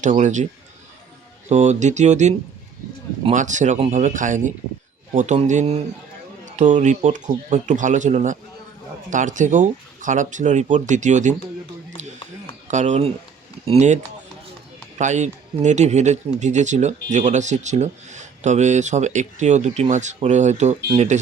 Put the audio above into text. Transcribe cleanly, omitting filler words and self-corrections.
করেছি। তো দ্বিতীয় দিন মাছ সেরকমভাবে খায়নি। প্রথম দিন তো রিপোর্ট খুব একটু ভালো ছিল না, তার থেকেও খারাপ ছিল রিপোর্ট দ্বিতীয় দিন। কারণ নেট প্রায় নেটই ভিজেছিল যে কটা সিট ছিল, তবে সব একটি ও দুটি মাছ করে হয়তো নেটে।